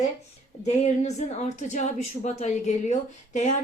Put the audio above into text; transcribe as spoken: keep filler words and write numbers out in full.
Değerinizin artacağı bir Şubat ayı geliyor. Değer